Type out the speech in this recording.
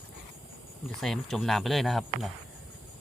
มันจะใส่มันจมน้ำไปเลยนะครับนะ